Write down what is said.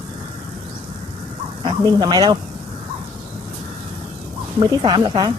อ่ะนิ่งทำไมแล้ว มือที่สามเหรอคะ?